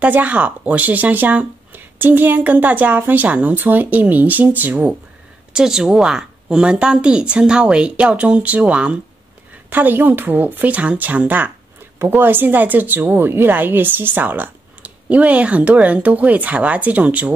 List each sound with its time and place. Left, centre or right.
0.0 s a woman's voice: centre
5.5 s a woman's voice: centre